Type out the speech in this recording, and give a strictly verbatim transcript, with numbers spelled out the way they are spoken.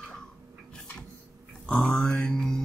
Ein.